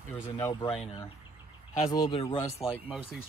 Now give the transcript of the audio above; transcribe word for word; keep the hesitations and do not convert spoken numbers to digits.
It was a no-brainer. Has a little bit of rust like most of these.